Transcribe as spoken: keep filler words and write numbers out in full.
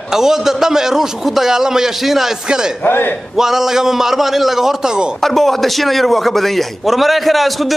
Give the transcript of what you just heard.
Awoodda dhama ee Ruushka ku dagaalamaya Shiinaha iskale, waana lagama maarmaan in laga hor tago. Arbow, hadda Shiina Yurub waa ka badan yahay. War Maraykanaa isku.